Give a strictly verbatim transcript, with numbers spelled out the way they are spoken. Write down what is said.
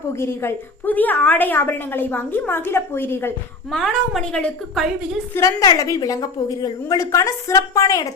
போகிறீர்கள். புதிய ஆடை ஆபரணங்களை வாங்கி மகிழப் போகிறீர்கள். மாணவ மணிகளுக்கு கல்வியில் சிறந்த அளவில் விளங்கப் போகிறீர்கள். உங்களுக்கான சிறப்பான இடத்தை.